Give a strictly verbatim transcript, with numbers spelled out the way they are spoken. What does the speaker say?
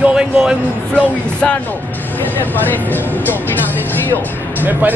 Yo vengo en un flow insano. ¿Qué te parece? ¿Qué opinas del tío? Me parece.